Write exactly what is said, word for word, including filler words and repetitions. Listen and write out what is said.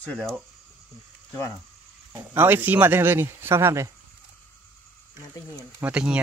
ซื้อแล้ว ใช่ป่ะนะ เอา เอฟ ซี มาได้เลยนี่ชอบทำเลย มาแต่เฮียน มาแต่เฮีย